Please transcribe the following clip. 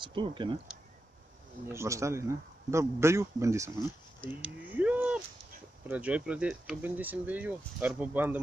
Atsuktukai kokie, ne? Nežinau. Varžteliai, ne? Be jų bandysim, ne? Jo, pradžioj pabandysim be jų. Arba bandom.